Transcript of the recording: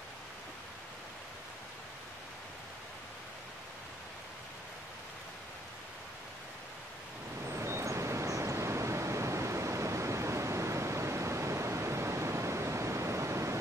(no speech)